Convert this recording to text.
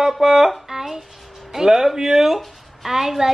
Papa. I love you. I love.